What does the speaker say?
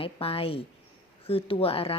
ไป คือตัวอะไร